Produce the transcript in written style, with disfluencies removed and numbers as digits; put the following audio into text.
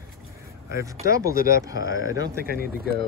I've doubled it up high. I don't think I need to go